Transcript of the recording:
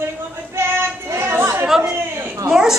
I want my bag. Morris.